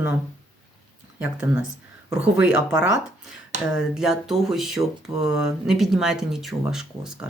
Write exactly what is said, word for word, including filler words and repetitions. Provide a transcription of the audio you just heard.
Як там у нас? Руховий апарат е, для того, щоб е, не піднімайте нічого важкого, скажімо.